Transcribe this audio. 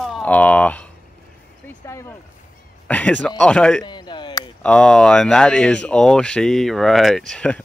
Oh. Be stable. It's not, oh no. Oh, and that is all she wrote.